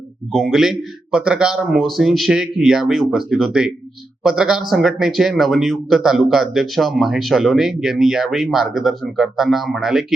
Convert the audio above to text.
गोंगले, पत्रकार मोहसिन शेख यावेळी उपस्थित होते. पत्रकार संघटनेचे नवनियुक्त तालुका अध्यक्ष महेश अलोने यांनी यावेळी मार्गदर्शन करताना म्हणाले की,